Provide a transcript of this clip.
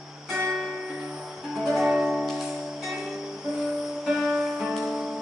(no speech)